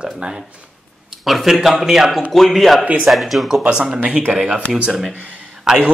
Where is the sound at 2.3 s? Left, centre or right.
Centre.